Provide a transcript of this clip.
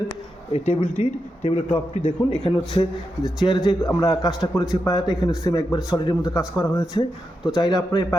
এই টেবিলের টপটি দেখুন, এখানে হচ্ছে যে চেয়ারে যে আমরা কাজটা করেছি পায়াতে, এখানে সেম একবারে সলিডের মধ্যে কাজ করা হয়েছে। তো চাইলে আপনারা এই